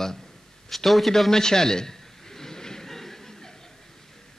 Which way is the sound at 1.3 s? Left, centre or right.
Centre.